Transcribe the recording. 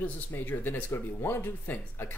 Business major, then it's going to be one of two things.